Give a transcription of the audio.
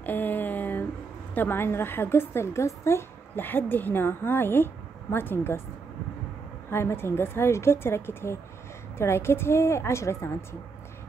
طبعا راح اقص القصة لحد هنا، هاي ما تنقص، هاي ما تنقص. هاي ايش قد تركتها؟ تركتها 10 سنتيم.